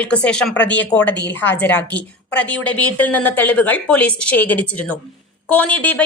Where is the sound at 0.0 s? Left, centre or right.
Centre.